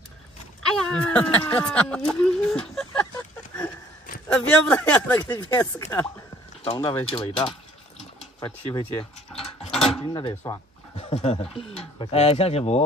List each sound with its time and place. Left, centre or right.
0.7 s speech: centre
4.3 s speech: centre
6.6 s speech: centre
9.4 s a sound: centre
10.1 s speech: centre